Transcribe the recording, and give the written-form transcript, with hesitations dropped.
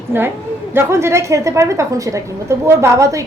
নয়, যখন যেটা খেলতে পারবে তখন সেটা কিনবো। তবু ওর বাবা তো।